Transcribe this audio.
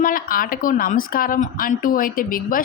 ఆటకు నమస్కారం అంటూ అయితే బిగ్ బాస్.